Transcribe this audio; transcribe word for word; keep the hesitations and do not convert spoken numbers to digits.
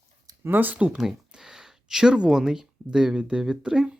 Наступний червоний дев'ять дев'ять три.